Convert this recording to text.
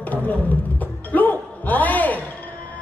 ลูก เฮ้ย